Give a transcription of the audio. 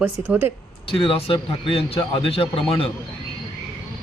उपस्थित होते. श्री राजसाहेब ठाकरे यांच्या आदेशाप्रमाणे.